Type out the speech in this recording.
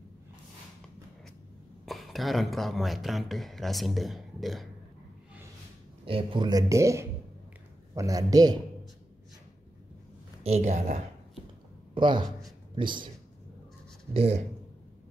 43 moins 30 racine de 2. Et pour le D, on a D égale à 3 plus 2.